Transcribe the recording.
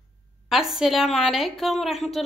Assalaamu calaykum waraxmatullahi.